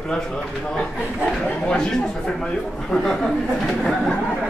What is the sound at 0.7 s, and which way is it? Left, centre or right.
Speech, centre.